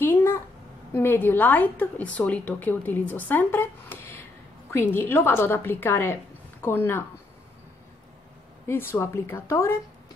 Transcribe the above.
Skin Medio Light, il solito che utilizzo sempre, quindi lo vado ad applicare con il suo applicatore.